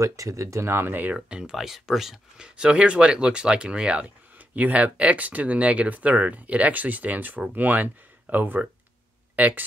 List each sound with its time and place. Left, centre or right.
0.0 s speech: right
1.1 s speech: centre